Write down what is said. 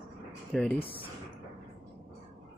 There it is.